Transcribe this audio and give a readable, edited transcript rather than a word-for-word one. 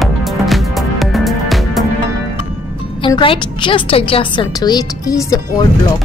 And right just adjacent to it is the old block.